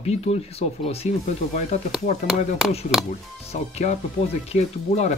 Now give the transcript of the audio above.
Bitul și să o folosim pentru o varietate foarte mare de holșuruburi sau chiar pe post de cheie tubulară.